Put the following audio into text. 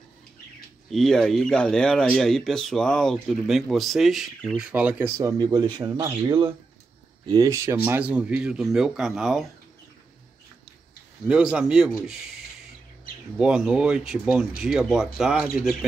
E aí galera, e aí pessoal, tudo bem com vocês? Eu vos falo aqui é seu amigo Alexandre Marvila. E este é mais um vídeo do meu canal. Meus amigos, boa noite, bom dia, boa tarde, dependendo.